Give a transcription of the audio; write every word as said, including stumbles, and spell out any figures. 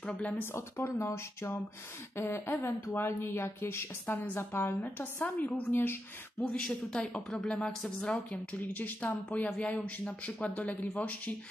problemy z odpornością, ewentualnie jakieś stany zapalne. Czasami również mówi się tutaj o problemach ze wzrokiem, czyli gdzieś tam pojawiają się na przykład dolegliwości.